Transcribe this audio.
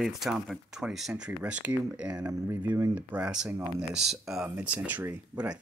It's time for 20th Century Rescue, and I'm reviewing the brassing on this mid-century, what I